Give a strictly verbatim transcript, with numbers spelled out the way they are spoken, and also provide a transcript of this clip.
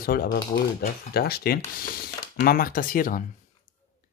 Soll aber wohl dafür dastehen. Und man macht das hier dran.